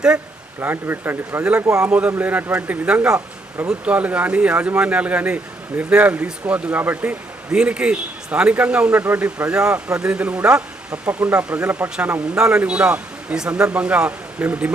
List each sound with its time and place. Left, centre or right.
0.6 s speech: right
1.8 s speech: centre
12.4 s speech: centre